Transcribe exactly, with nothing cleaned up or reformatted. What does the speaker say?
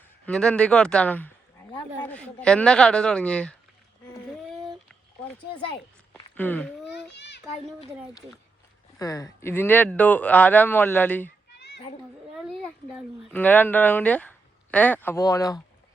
ഇങ്ങനത്തെ എന്തൊക്കെ വർത്താനം? എന്നാ കട തുടങ്ങിയേ? കുറച്ച് ദിവസമായി. ഉം. കഴിഞ്ഞ ബുധനാഴ്ച. ഏ, ഇതിന്റെ ഹെഡോ ആരാ മുതലാളി? രണ്ടാളും. നിങ്ങൾ രണ്ടാളും കൂടിയാ? ഏ, അപ്പൊ ഓനോ?